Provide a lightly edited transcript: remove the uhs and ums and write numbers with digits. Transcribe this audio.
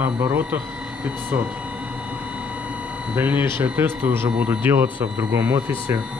Оборотах 500. Дальнейшие тесты уже будут делаться в другом офисе.